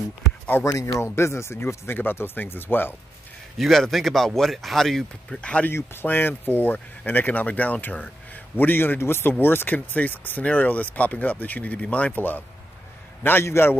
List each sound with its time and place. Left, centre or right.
0.7 s speech: left
3.5 s speech: centre
5.4 s speech: centre
5.7 s speech: left